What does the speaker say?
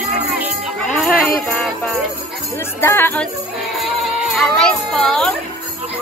Ay, Baba. Who's that? Atay's fault.